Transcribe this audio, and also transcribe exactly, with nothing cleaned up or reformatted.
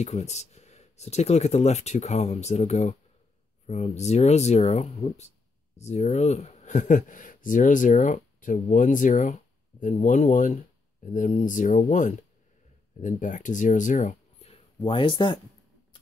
Sequence. So take a look at the left two columns. It'll go from zero, zero, whoops, zero, zero, zero to one, zero, then one, one, and then zero, one, and then back to zero, zero. Why is that?